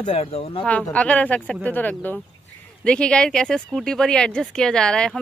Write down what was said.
बैठ जाओ ना। हाँ, अगर रख सकते तो रख दो। देखिए गाइस कैसे स्कूटी पर ही एडजस्ट किया जा रहा है। हम।